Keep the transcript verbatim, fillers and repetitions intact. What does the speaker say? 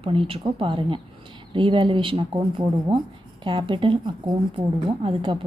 பண்ணிகிட்ருக்கோம் பாருங்கள். Revaluation account போடுவோம், கேபிட்டல் அக்கௌண்ட் போடுவோம், அதுக்கப்புறம்.